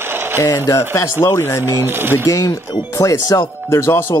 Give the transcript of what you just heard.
And fast loading, I mean, the game play itself, there's also a